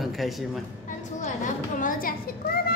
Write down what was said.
很开心吗？搬出来，然后妈妈就讲，习惯了。